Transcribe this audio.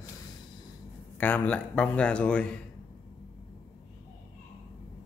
Cam lại bong ra rồi.